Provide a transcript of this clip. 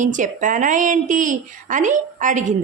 చెప్పానా ఏంటి అని అడిగింది.